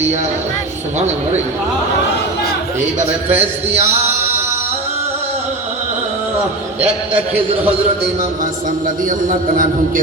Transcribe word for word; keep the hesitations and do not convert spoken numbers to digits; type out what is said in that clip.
দিয়া, সুবহানাল্লাহ, এইভাবে ফেস দিয়া একটা খেজুর হযরত ইমাম হাসান রাদিয়াল্লাহু তাআলা আনহুকে।